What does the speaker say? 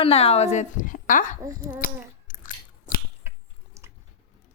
नाही आवाज येत. आ.